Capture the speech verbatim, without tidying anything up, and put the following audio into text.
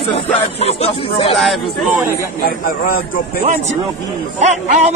Subscribe to It's Just Real Live as well, you get me? I, I rather drop One, two. Real views. I, I.